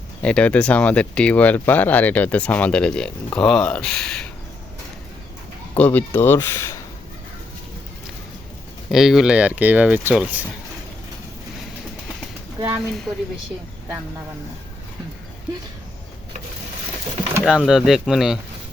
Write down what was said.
এটা হইতেছে আমাদের টিউবওয়েল পার, আর এটা হইতেছে আমাদের এই যে ঘর কবিতর, এইগুলোই আর কি, এইভাবে চলছে। গ্রামীণ পরিবেশে রান্না বান্না। রান্না দেখ মনে।